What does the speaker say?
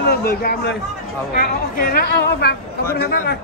เลิกเบิกยามเลย ครับผม โอเคนะเอาฝากขอบคุณครับมากเลย